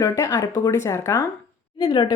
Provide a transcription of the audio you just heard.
ഇതിലോട്ട് അരപ്പ് കൂടി ചേർക്കാം. ഇനി ഇതിലോട്ട്